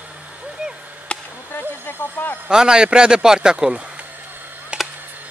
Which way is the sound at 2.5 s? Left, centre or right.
Centre.